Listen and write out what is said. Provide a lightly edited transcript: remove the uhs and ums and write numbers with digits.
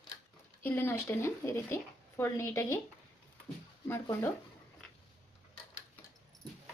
ಇಲ್ಲೂ ಅಷ್ಟೇ, ಈ ರೀತಿ ಫೋಲ್ಡ್ ನೀಟಾಗಿ ಮಾಡಿಕೊಂಡು.